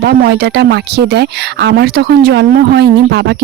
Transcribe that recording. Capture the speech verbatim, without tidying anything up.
ময়দাটা মাখিয়ে দেয়। আমার তখন জন্ম হয়নি, বাবা।